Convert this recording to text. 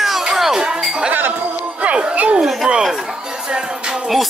Bro, I gotta, bro, move, bro. Move.